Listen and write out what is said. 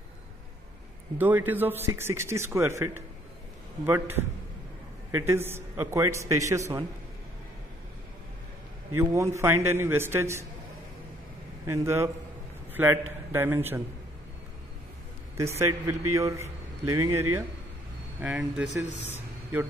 Though it is of 660 square feet, but it is a quite spacious one. You won't find any wastage in the flat dimension. This side will be your living area and this is your